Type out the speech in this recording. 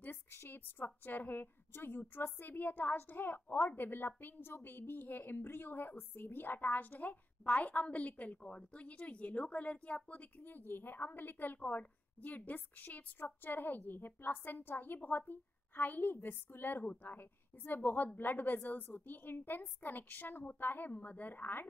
Disc shape structure है जो uterus से भी अटैच्ड है और डेवलपिंग जो बेबी है, एम्ब्रियो है, उससे भी अटैच्ड है bye umbilical cord. तो ये जो येलो कलर की आपको दिख रही है ये है अम्बिलिकल कॉर्ड, ये disc shape structure है, ये है प्लासेंटा। ये बहुत ही हाईली वेस्कुलर होता है, इसमें बहुत ब्लड वेजल्स होती है, इंटेंस कनेक्शन होता है मदर एंड।